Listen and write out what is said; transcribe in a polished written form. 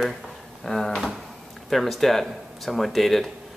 Thermostat, somewhat dated.